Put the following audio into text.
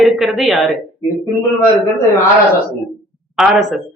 இருக்கிறது யாரு? இது பின்புலமா இருக்கிறது RSS. RSS.